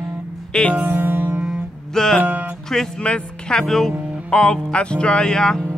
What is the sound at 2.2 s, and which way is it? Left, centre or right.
Music, right.